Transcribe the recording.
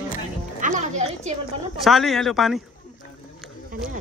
साली, यहाँ ल्याऊ पानी।